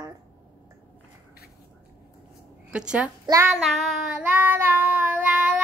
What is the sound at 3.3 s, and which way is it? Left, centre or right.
Child singing, right.